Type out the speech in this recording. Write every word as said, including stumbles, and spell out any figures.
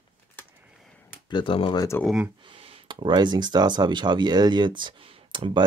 Blätter mal weiter um. Rising Stars habe ich Harvey Elliott.